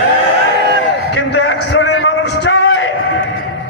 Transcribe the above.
কিন্তু এক শ্রেণীর মানুষ চায়।